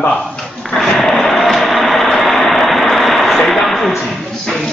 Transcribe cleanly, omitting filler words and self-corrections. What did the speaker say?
报？谁当负极？